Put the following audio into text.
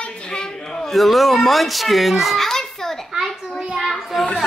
The little munchkins. I want soda. Hi, Julia. Soda.